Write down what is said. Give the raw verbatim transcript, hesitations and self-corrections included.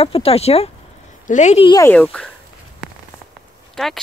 Patatje. Lady, jij ook. Kijk.